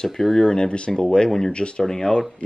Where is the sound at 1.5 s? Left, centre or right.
Left.